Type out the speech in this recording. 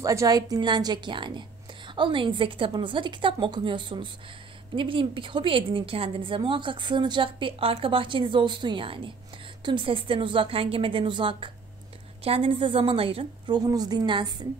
Acayip dinlenecek yani. Alın elinize kitabınızı. Hadi kitap mı okumuyorsunuz? Ne bileyim, bir hobi edinin kendinize. Muhakkak sığınacak bir arka bahçeniz olsun yani. Tüm sesten uzak, hengemeden uzak. Kendinize zaman ayırın. Ruhunuz dinlensin.